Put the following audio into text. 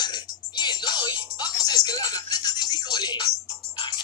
Bien, hoy vamos a escalar la planta de frijoles.